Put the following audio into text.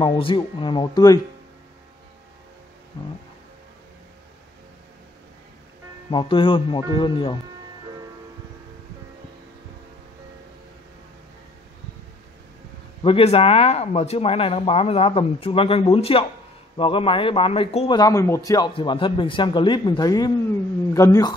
Màu dịu, màu tươi. Đó. Màu tươi hơn, màu tươi hơn nhiều. Với cái giá mà chiếc máy này nó bán với giá tầm loanh quanh 4 triệu, và cái máy bán máy cũ với giá 11 triệu thì bản thân mình xem clip mình thấy gần như.